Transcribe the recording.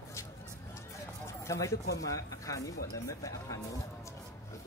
ทำไมทุกคนมาอาคารนี้หมดเลยไม่ไปอาคารนู้น?